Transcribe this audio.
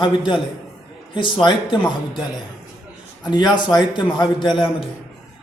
महाविद्यालय हे स्वायत्त महाविद्यालय आहे आणि या स्वायत्त महाविद्यालयामध्ये.